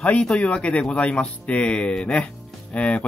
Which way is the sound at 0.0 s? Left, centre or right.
Centre.